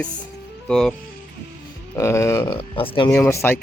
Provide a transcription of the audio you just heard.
তো আজকে আমি আমার সাইকেল।